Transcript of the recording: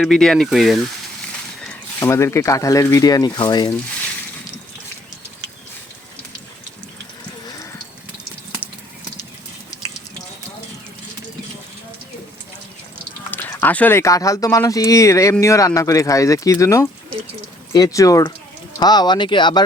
বিরিয়ানি কইরেন, আমাদেরকে কাঁঠালের বিরিয়ানি খাওয়াইেন। আসলে কাঁঠাল তো মানুষ এমনিও রান্না করে খায়, যে কি যেন এঁচোড়। হ্যাঁ, অনেকে আবার।